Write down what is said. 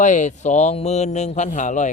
ไว้ 21,500